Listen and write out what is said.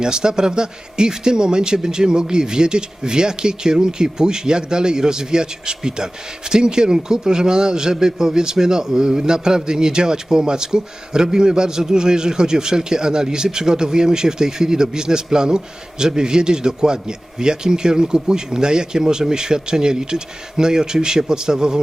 Miasta, prawda? I w tym momencie będziemy mogli wiedzieć, w jakie kierunki pójść, jak dalej rozwijać szpital. W tym kierunku, proszę pana, żeby powiedzmy, no, naprawdę nie działać po omacku, robimy bardzo dużo, jeżeli chodzi o wszelkie analizy. Przygotowujemy się w tej chwili do biznesplanu, żeby wiedzieć dokładnie, w jakim kierunku pójść, na jakie możemy świadczenie liczyć. No i oczywiście podstawową